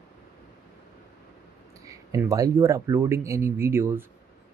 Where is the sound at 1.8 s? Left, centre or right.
Centre.